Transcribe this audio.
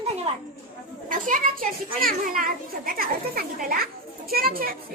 धन्यवाद. अक्षर अक्षर शिकून आम्हाला शब्दाचा अर्थ सांगितला. अक्षर अक्षर.